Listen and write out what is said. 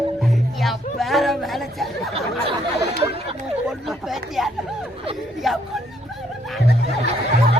என் பேர வேலை செய்ய உன் பொண்ணு பேத்தியா என் பொண்ணு.